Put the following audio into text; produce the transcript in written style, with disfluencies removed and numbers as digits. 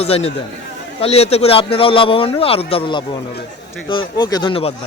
জানিয়ে দেন, তাহলে এতে করে আপনারাও লাভবান হবে, আড়তদারও লাভবান হবে। তো ওকে, ধন্যবাদ ভাই।